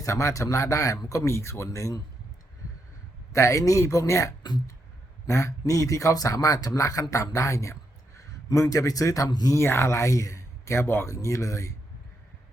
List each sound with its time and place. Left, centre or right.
0.0 s speech: left
3.3 s a man's voice: left
8.2 s a sound: left
8.7 s a man's voice: left
9.6 s speech: left